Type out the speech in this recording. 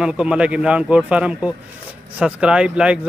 को, Malik Imran goat farm को subscribe, like.